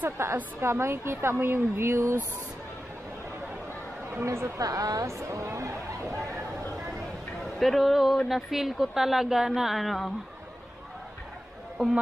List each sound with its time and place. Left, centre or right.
0.2 s speech: right
4.1 s speech: right
4.6 s a woman's voice: right
7.5 s a woman's voice: centre